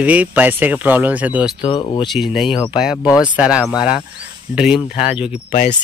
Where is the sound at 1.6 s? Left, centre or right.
Left.